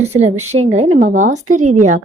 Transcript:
சில விஷயங்களை நம்ம வாஸ்து ரீதியாக.